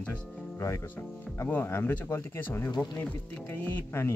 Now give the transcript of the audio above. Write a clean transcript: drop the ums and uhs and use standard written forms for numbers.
रहेको छ। अब हाम्रो चाहिँ गल्ती के छ भने रोप्ने बित्तिकै पानी।